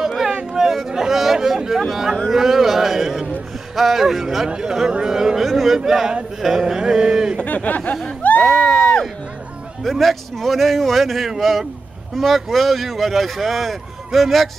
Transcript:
With Robin in my ruin, I will not go roving with that fair maid. Aye. The next morning when he woke, mark well you what I say, the next